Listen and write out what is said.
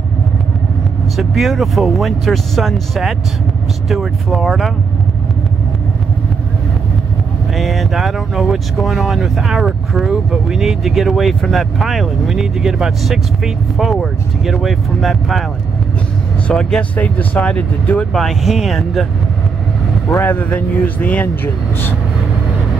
It's a beautiful winter sunset, Stuart, Florida. And I don't know what's going on with our crew, but we need to get away from that pylon. We need to get about 6 feet forward to get away from that pylon. So I guess they decided to do it by hand rather than use the engines.